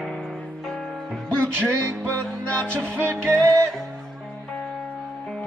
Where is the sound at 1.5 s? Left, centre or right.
Right.